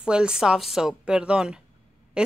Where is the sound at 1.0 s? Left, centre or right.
Centre.